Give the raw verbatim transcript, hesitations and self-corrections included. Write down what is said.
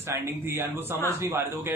थी एंड वो समझ हाँ. नहीं पा रहे थे, वो कह।